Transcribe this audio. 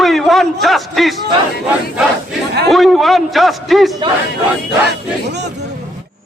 We want justice. We want justice.